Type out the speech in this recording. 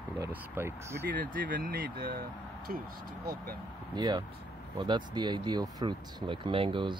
A lot of spikes. We didn't even need tools to open. Yeah. Well, that's the ideal fruit, like mangoes.